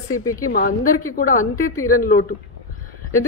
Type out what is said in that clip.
వైఎస్ఆర్సీపీకి మా అందరికీ కూడా అంతే తీరని లోటు.